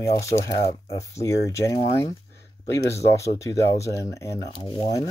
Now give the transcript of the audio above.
We also have a Fleer Genuine. I believe this is also 2001.